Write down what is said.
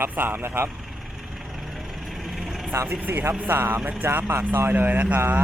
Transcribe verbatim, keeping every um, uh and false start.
ทับสามนะครับ สามสิบสี่ทับสามนะจ๊ะ ปากซอยเลยนะครับ